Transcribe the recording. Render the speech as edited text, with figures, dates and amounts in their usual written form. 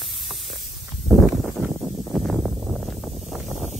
(no speech)